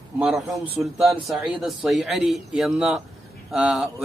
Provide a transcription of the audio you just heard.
മർഹൂം സുൽത്താൻ സഈദ് സൈഅരി എന്ന